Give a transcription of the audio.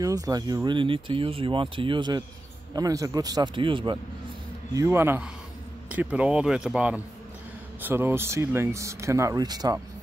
Use, like you really need to use, you want to use it. I mean, it's a good stuff to use, but you want to keep it all the way at the bottom so those seedlings cannot reach top.